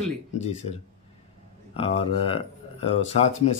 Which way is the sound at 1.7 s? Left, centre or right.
Centre.